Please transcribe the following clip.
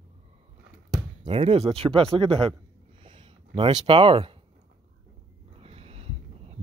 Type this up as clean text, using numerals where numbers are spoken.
There it is. That's your best. Look at that. Nice power.